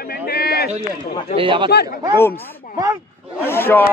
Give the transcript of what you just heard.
Gomes.